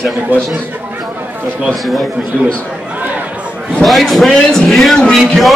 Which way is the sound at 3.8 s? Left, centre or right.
Centre.